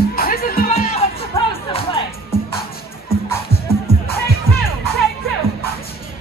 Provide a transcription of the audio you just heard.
This is the one I was supposed to play. Take two, take two.